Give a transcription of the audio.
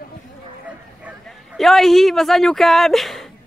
Jaj, hív az anyukád!